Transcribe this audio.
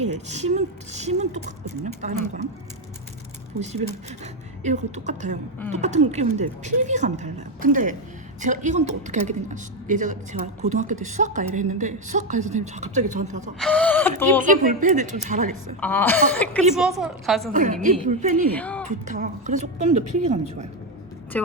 심은 똑같거든요. 다른 거랑 보시면 이렇게 똑같아요. 똑같은 걸 끼우는데 필기감이 달라요. 근데 제가 이건 또 어떻게 알게 된가? 예전에 제가 고등학교 때 수학과일을 했는데 수학과 선생님이 갑자기 저한테 와서 또 이 볼펜을 좀 잘하겠어요. 아, 그 수학 선생님이 이 볼펜이 좋다. 그래서 조금 더 필기감이 좋아요. 제가.